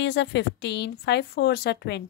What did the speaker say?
Threes are 15, 5 fours are 20.